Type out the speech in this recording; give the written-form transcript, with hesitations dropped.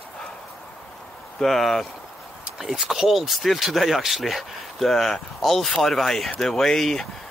It's called still today actually, the Allfarvei, the way